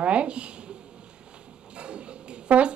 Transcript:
All right. First